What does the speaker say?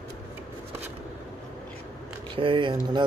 Okay, and another.